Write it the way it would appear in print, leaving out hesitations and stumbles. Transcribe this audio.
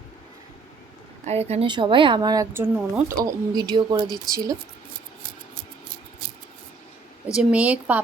আর এখানে সবাই, আমার একজন ননদ, ও ভিডিও করে দিচ্ছিল। ওই যে মেঘ।